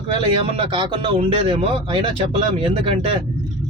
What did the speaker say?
ఒకవేళ ఏమన్నా కాకుండా ఉండేదేమో, అయినా చెప్పలేము. ఎందుకంటే